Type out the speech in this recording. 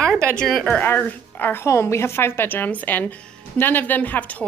Our bedroom, or our home, we have 5 bedrooms and none of them have